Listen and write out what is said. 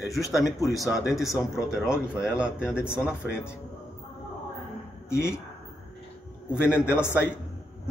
É justamente por isso, a dentição proteróglifa, ela tem a dentição na frente. E o veneno dela sai